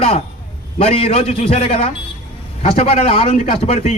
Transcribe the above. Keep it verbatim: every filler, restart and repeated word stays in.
మరి ఈ రోజు చూశారు కదా, కష్టపడాలి, ఆ రోజు కష్టపడితే.